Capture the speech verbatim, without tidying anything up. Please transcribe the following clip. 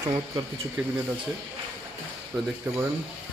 চমৎকার কিছু ক্যাবিনেট আছে, আপনারা দেখতে পারেন।